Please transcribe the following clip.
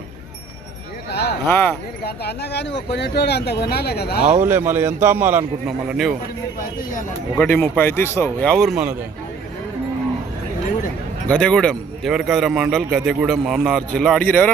అవులే, మళ్ళీ ఎంత అమ్మాలనుకుంటున్నావు మళ్ళీ నువ్వు? 1.30 అయితే ఇస్తావు. యా ఊరు మనది? గద్దెగూడెం, దేవరకద్ర మండల్, గద్దెగూడెం, మామనార్ జిల్లా. అడిగిరు ఎవరు?